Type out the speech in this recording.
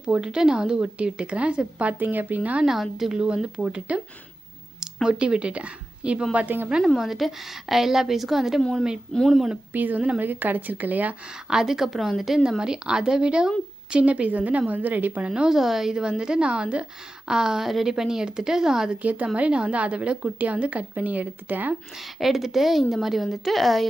போட்டுட்டு நான் வந்து ஒட்டி விட்டுக்கிறேன். ஸோ பார்த்தீங்க அப்படின்னா நான் வந்துட்டு க்ளூ வந்து போட்டுட்டு ஒட்டி விட்டுட்டேன். இப்போ பார்த்தீங்க அப்படின்னா நம்ம வந்துட்டு எல்லா பீஸுக்கும் வந்துட்டு மூணு மூணு பீஸ் வந்து நம்மளுக்கு கிடச்சிருக்கு இல்லையா? அதுக்கப்புறம் வந்துட்டு இந்த மாதிரி அதை விடவும் சின்ன பீஸ் வந்து நம்ம வந்து ரெடி பண்ணணும். ஸோ இது வந்துட்டு நான் வந்து ரெடி பண்ணி எடுத்துகிட்டு, ஸோ அதுக்கேற்ற மாதிரி நான் வந்து அதை விட குட்டியாக வந்து கட் பண்ணி எடுத்துட்டேன். எடுத்துகிட்டு இந்த மாதிரி வந்துட்டு.